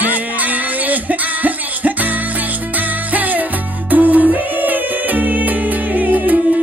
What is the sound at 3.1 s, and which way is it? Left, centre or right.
Music, right.